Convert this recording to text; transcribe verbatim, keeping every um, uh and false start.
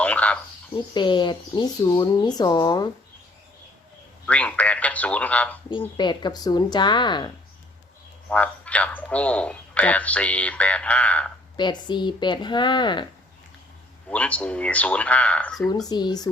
องครับ มีแปดมีศูนย์มีสอง วิ่งแปดกับศูนย์ครับ วิ่งแปดกับศูนย์จ้า ครับ จับคู่แปดสี่แปดห้า แปดสี่แปดห้า ศูนย์สี่ศูนย์ห้า ศูนย์สี่